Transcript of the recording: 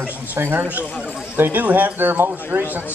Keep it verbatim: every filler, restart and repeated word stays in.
And singers. They do have their most recent.